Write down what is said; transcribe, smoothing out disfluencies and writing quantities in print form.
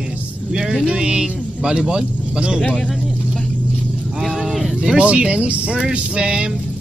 We are doing Volleyball? Basketball? Table tennis? First sem.